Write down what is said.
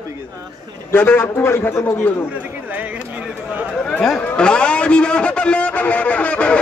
جدوں اگو والی ختم ہو گئی اودوں۔ واہ جی واہ، بلے بلے بلے۔